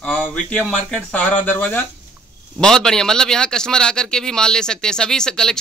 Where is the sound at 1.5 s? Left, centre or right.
Left.